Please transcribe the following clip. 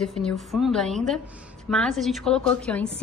Definir o fundo ainda, mas a gente colocou aqui, ó, em cima.